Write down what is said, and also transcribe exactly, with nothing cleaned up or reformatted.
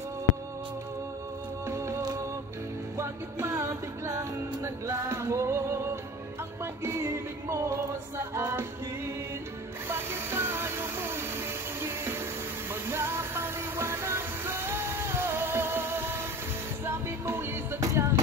Bakit ba biglang naglaho ang pag-ibig mo sa akin? Bakit tayo mong dinggin mga paliwanag ko? Sabi mo sadyang